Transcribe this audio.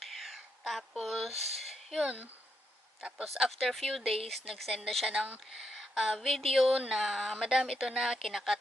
Tapos, yun. Tapos, after few days, nag-send na siya ng video na, "Madam, ito na, kina-cut."